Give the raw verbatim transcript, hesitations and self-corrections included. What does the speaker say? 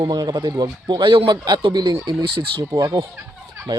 Mga kapatid, huwag po kayong mag-atubiling, i-message nyo po ako.